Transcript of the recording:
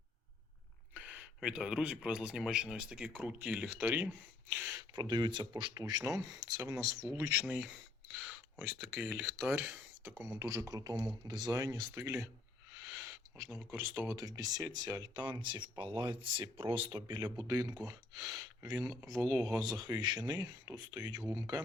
Вітаю, друзі! Привезли з Німеччини ось такі круті ліхтарі. Продаються поштучно. Це в нас вуличний ось такий ліхтар в такому дуже крутому дизайні, стилі. Можна використовувати в бесідці, альтанці, в палатці, просто біля будинку. Він волого захищений. Тут стоїть гумка.